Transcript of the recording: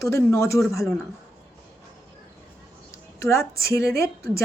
তোদের নজর ভালো না। তোরা ছেলেদের।